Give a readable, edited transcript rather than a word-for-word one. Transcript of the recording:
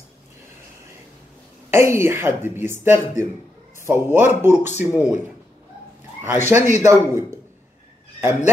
اي حد بيستخدم فوار بروكسيمول عشان يدوب أملاح.